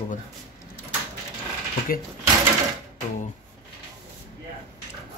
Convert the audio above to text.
Okay, તો.